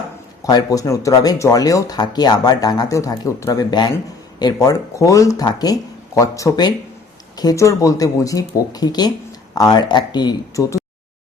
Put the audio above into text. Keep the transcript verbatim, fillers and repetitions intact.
ক্ষয়ের প্রশ্নের উত্তর হবে জলেও থাকে আবার ডাঙাতেও থাকে, উত্তর হবে ব্যাঙ। এরপর খোল থাকে কচ্ছপের, খেচর বলতে বুঝি পক্ষীকে। আর একটি চতুর্থ।